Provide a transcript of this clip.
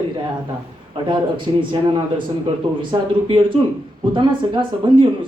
કરી રહ્યા હતા. 18 અક્ષિણી સેનાના દર્શન કરતો વિષાદરૂપી અર્જુન પોતાના સગા સંબંધીઓનું.